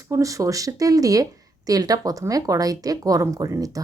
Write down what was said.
Spoon সর্ষে তেল দিয়ে তেলটা প্রথমে কড়াইতে গরম করে নিতে হবে।